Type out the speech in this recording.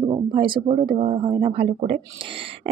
Voice ওভারও দেওয়া হয় না ভালো করে।